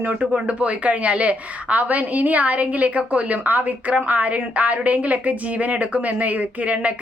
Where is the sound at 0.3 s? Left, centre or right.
Right.